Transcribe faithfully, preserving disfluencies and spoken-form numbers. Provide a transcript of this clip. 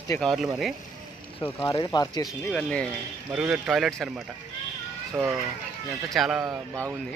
కార్లు మరి. So car అయితే పార్క్ చేసింది. ఇవన్నీ మరుగుదొడ్డి టాయిలెట్స్ అనమాట. సో ఇదంతా చాలా బాగుంది.